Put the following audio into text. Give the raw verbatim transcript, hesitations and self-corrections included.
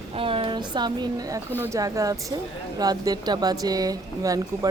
আর সামিন এখনও জাগা আছে, রাত দেড়টা বাজে ভ্যানকুভার।